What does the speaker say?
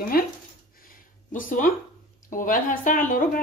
جمال. بصوا بقى، هو بقى لها ساعة الا ربع.